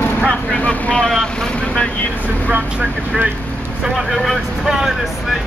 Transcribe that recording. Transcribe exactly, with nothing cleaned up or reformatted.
Catherine Maguire, London Met Unison Branch Secretary, someone who works tirelessly.